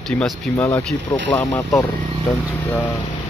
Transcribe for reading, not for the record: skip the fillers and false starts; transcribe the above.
Dimas Bima lagi, proklamator, dan juga.